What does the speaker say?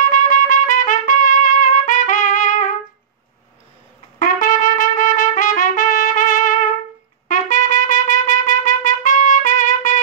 (no speech)